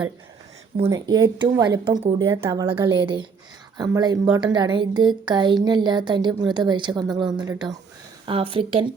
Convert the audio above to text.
3. ഏറ്റവും വലുപ്പം കൂടിയ തവളകൾ ഏത്? നമ്മളെ ഇമ്പോർട്ടന്റ് ആണ് ഇത്. കഴിഞ്ഞല്ലാത്ത അതിന്റെ മുന്നത്തെ പരീക്ഷ വന്നു കേട്ടോ. ആഫ്രിക്കൻ.